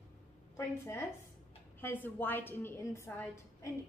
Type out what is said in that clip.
Princess has white in the inside and